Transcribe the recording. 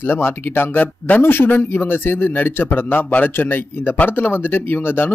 மாட்டிக்கிட்டாங்க. தனுஷுடன் இவங்க சேர்ந்து நடிச்ச படம் தான் வடசென்னை. இந்த படத்துல வந்துட்டு இவங்க தனுஷ்